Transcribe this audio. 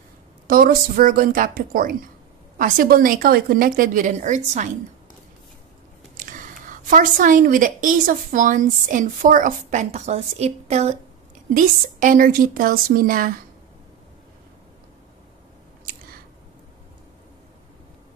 Taurus, Virgo, and Capricorn. Possible na ikaw ay connected with an earth sign. Fire sign with the Ace of Wands and Four of Pentacles. This energy tells me na